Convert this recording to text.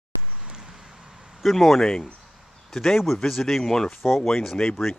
Good morning. Today we're visiting one of Fort Wayne's neighboring